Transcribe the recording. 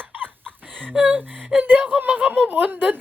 Hindi ako makamove on doon.